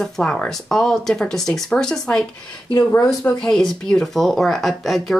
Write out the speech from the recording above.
Of flowers, all different distincts, versus like, you know, rose bouquet is beautiful, or a